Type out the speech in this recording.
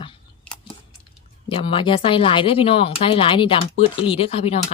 ย้ำว่าอย่าใส่หลายเด้อพี่น้องใส่หลายนี่ดำปืดอีหลีเด้อค่ะพี่น้องค่ะ